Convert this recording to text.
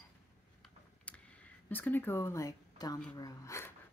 I'm just gonna go like down the row.